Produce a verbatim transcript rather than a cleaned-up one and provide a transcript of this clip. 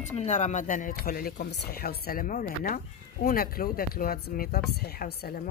نتمنى رمضان يدخل عليكم بالصحة والسلامة ولهنا، وناكلوا داكلوا هاد الزميطه بالصحة والسلامة.